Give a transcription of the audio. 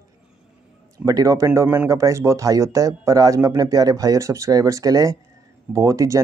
But European Dobermann का price बहुत high होता है, पर आज मैं अपने प्यारे भाई और सब्सक्राइबर्स के लिए बहुत ही।